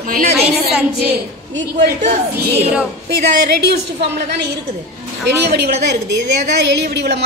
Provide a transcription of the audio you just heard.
Minus 5 equal to 0. இப்போ இதை reduced ஃபார்ம்ல தானே இருக்குது, எளிய வடிவில் தான் இருக்குது. இது ஏதாவது எளிய வடிவில்.